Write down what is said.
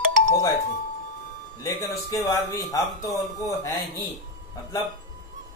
हो गए थे, लेकिन उसके बाद भी हम तो उनको हैं ही, मतलब।